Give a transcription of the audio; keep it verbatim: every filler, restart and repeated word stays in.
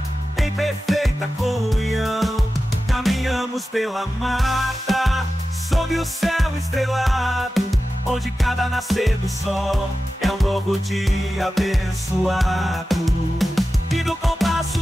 Em perfeita comunhão, caminhamos pela mata, sob o céu estrelado, onde cada nascer do sol é um novo dia abençoado. E no compasso